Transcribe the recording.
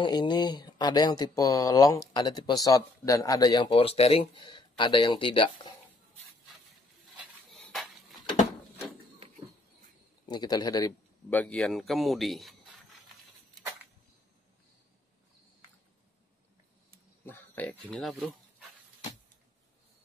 Ini ada yang tipe long, ada tipe short, dan ada yang power steering, ada yang tidak. Ini kita lihat dari bagian kemudi. Nah, kayak gini lah bro.